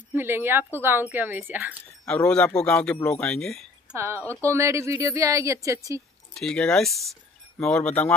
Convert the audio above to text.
मिलेंगे आपको गांव के हमेशा। अब रोज आपको गांव के ब्लॉग आएंगे। हाँ, और कॉमेडी वीडियो भी आएगी अच्छी अच्छी। ठीक है गाइस, मैं और बताऊंगा।